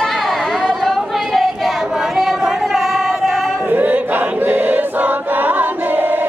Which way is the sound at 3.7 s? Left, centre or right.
Right.